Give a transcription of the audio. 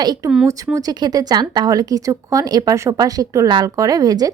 একটু মুচমুচে খেতে চান তাহলে কিছুক্ষণ এপাশ ওপাশ একটু লাল করে ভেজে।